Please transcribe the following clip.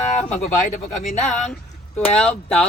Magbabayad na po kami ng 12,000.